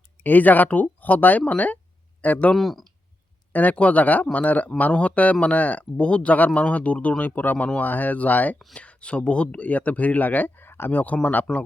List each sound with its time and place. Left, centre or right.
0.2 s speech: left
2.6 s speech: centre
3.5 s speech: left
8.7 s speech: left
11.0 s speech: left